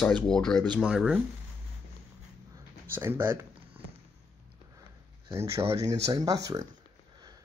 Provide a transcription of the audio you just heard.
Size wardrobe as my room. Same bed, same charging and same bathroom.